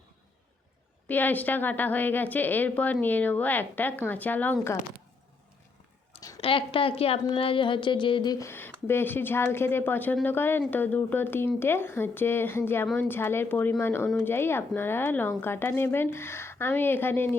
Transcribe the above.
পেঁয়াজটা কাটা হয়ে গেছে। এরপর নিয়ে নেবো একটা কাঁচা লঙ্কা। একটা কি আপনারা হচ্ছে যদি বেশি ঝাল খেতে পছন্দ করেন তো দুটো তিনটে হচ্ছে, যেমন ঝালের পরিমাণ অনুযায়ী আপনারা লঙ্কাটা নেবেন। আমি এখানে।